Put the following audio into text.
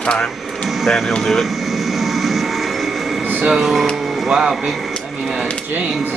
Time, then he'll do it. So, wow, James.